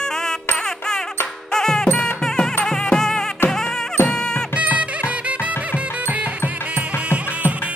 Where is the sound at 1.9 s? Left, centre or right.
Left.